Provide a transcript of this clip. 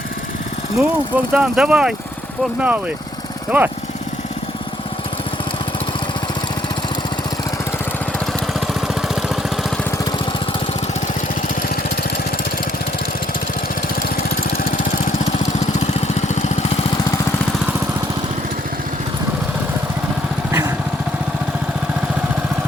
Ну, Богдан, давай, погнали. Давай.